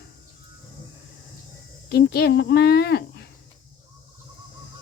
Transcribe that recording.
กินเก่งมากๆ